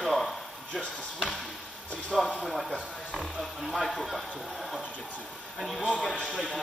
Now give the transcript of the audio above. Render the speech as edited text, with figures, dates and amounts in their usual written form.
Guard just to sweep you. So you're starting to win like a micro battle of jiu-jitsu. And you won't get a straight.